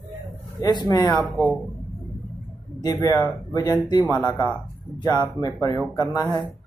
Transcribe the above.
इसमें आपको दिव्य वैजयंती माला का जाप में प्रयोग करना है।